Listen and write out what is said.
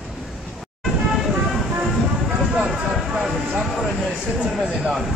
Sad kažem, zatvoreno je sve crvene dane.